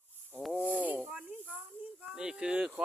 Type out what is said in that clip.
โอ้ นิ่งก่อนนิ่งก่อนนิ่งก่อน นี่คือ